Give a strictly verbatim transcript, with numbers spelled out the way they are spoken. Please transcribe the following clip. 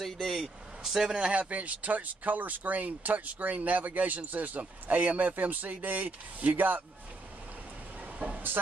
C D, seven and a half inch touch color screen, touch screen navigation system, A M F M C D. You got